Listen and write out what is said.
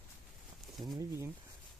Це не він.